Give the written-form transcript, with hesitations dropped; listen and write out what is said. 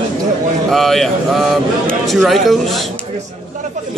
Yeah. 2 Raikous.